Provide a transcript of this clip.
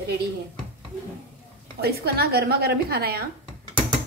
Ready है। और इसको ना गर्मा गर्म ही खाना है। यहाँ।